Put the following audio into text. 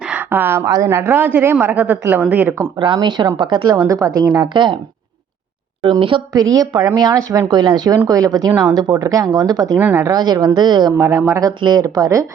அது நடராஜரே மரகதத்தில் வந்து இருக்கும். ராமேஸ்வரம் பக்கத்தில் வந்து பார்த்தீங்கன்னாக்க ஒரு மிகப்பெரிய பழமையான சிவன் கோயில். அந்த சிவன் கோயிலை பற்றியும் நான் வந்து போட்டிருக்கேன். அங்கே வந்து பார்த்திங்கன்னா நடராஜர் வந்து மரகத்திலே இருப்பார்.